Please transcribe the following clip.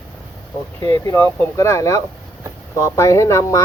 โอเค พี่น้องผมก็ได้แล้ว ต่อไปให้นำไม้